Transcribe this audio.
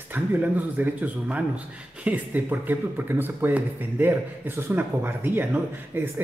Están violando sus derechos humanos. ¿Por qué? Pues porque no se puede defender. Eso es una cobardía, ¿no?